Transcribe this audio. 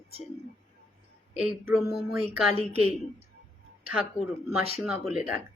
এই ব্রহ্মময়ী কালীকেই ঠাকুর মাসিমা বলে ডাকতেন।